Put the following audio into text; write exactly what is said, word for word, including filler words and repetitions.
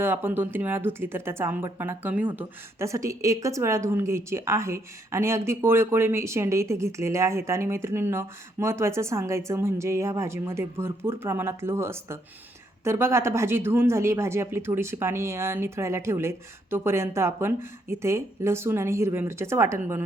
आपण दोन तीन वेळा धुतली तर त्याचा आंबटपणा कमी होतो, त्यासाठी एकच वेळा धुवून घ्यायची आहे. आणि अगदी कोळे कोळे मी शेंडे इथे घेतलेले आहेत. आणि मैत्रिणींनो, महत्त्वाचं सांगायचं म्हणजे या भाजीमध्ये भरपूर प्रमाणात लोह असतं. तर बघा, आता भाजी धुवून झाली, भाजी आपली थोडीशी पाणी निथळायला ठेवलेत, तोपर्यंत आपण इथे लसूण आणि हिरव्या मिरच्याचं वाटण बनवून.